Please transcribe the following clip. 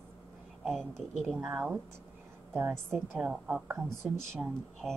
and eating out, the center of consumption.